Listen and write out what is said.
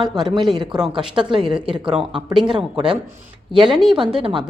வறுமையில் இருக்கிறோம், கஷ்டத்தில் இருக்கிறோம் அப்படிங்கிறவங்க கூட இளநீ வந்து நம்ம.